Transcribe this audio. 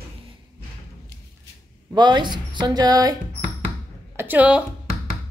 Boys, Sanjoy, Acho.